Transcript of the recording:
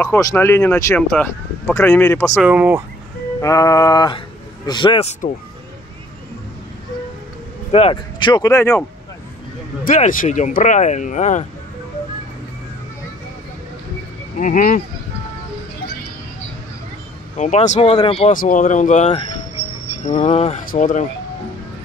Похож на Ленина чем-то, по крайней мере, по своему жесту. Так, чё, куда идем? Дальше идем, правильно, а? Угу. Ну, посмотрим, посмотрим, да. Ага, смотрим.